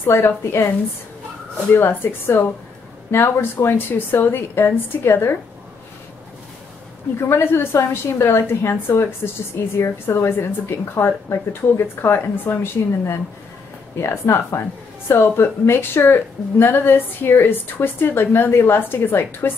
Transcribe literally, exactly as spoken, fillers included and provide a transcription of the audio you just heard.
Slide off the ends of the elastic. So now we're just going to sew the ends together. You can run it through the sewing machine, but I like to hand sew it because it's just easier, because otherwise it ends up getting caught, like the tool gets caught in the sewing machine, and then, yeah, it's not fun. So, but make sure none of this here is twisted, like none of the elastic is like twisted.